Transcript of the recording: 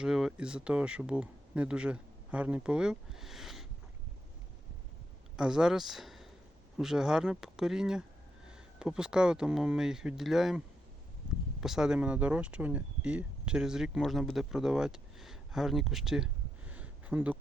Можливо, із-за того, що був не дуже гарний полив. А зараз вже гарне коріння попускало, тому ми їх відділяємо, посадимо на дорощування, і через рік можна буде продавати гарні кущі фундуку.